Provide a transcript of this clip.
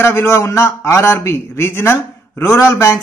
విలువ ఉన్న RRB regional rural banks.